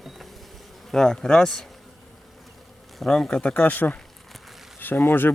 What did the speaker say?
Так, раз. Рамка така, що ще може.